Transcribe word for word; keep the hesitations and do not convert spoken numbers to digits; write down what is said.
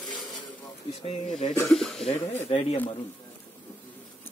इसमें red red है, red या मरून।